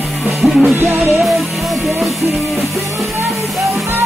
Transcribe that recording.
You got it, I can see the similarities of my.